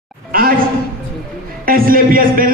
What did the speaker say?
आज एसलेपियस।